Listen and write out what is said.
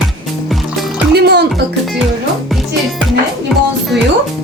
Limon akıtıyorum. İçerisine limon suyu.